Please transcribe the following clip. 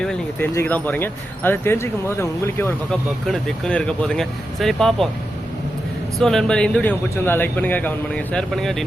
நீங்கள் தெரிஞ்சுக்க தான் போகிறீங்க. அதை தெரிஞ்சுக்கும் போது உங்களுக்கே ஒரு பக்கம் பக்குன்னு திக்குன்னு இருக்க போதுங்க. சரி பார்ப்போம். ஸோ நண்பர், இந்த வீடியோ பிடிச்சிருந்தா லைக் பண்ணுங்கள், கமெண்ட் பண்ணுங்கள், ஷேர் பண்ணுங்கள்.